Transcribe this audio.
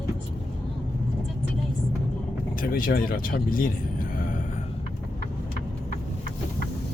퇴근 시간이라 차 밀리네. 아.